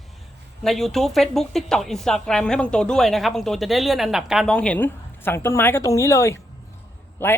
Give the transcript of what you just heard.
ใน YouTube Facebook TikTok Instagram ให้บางตัวด้วยนะครับ บางตัวจะได้เลื่อนอันดับการมองเห็นสั่งต้นไม้ก็ตรงนี้เลย ไลน์